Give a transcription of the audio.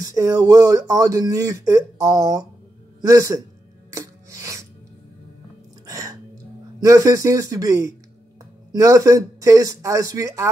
In a world underneath it all. Listen. Nothing seems to be. Nothing tastes as sweet.